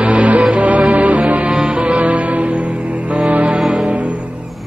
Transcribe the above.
(no speech)